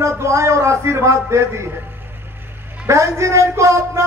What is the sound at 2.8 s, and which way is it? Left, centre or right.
A man's voice, right.